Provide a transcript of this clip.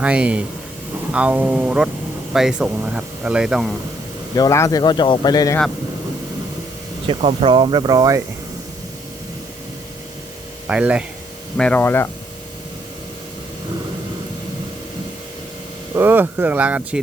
ให้ เอารถไปส่งนะครับ ก็เลยต้องเดี๋ยวล้างเสร็จก็จะออกไปเลยนะครับ เช็คความพร้อมเรียบร้อย ไปเลย ไม่รอแล้ว เครื่องล้างอัดฉีด